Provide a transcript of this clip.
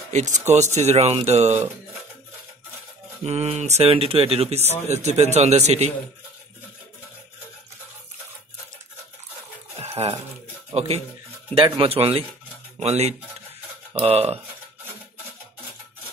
Its cost is around 70 to 80 rupees. It depends on the city. Okay, that much only.